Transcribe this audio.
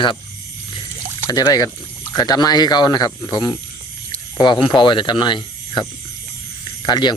ครับ คันจะได้ก็จำหน่ายคือเก่านะครับ ผม เพราะว่าผมเพาะไว้แต่จำหน่ายครับ การเลี้ยง